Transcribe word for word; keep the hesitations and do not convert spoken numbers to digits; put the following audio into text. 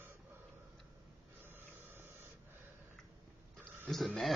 It's a nasty.